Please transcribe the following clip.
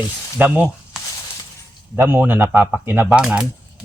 Damo. Damo na napapakinabangan.